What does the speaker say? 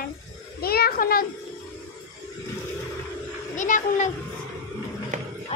Di na ako nag.